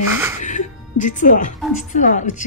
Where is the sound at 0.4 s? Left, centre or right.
Left.